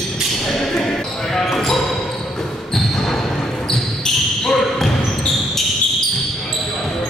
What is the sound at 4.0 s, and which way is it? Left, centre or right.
Basketball bounce, centre.